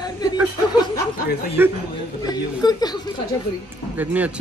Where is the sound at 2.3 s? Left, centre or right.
Centre.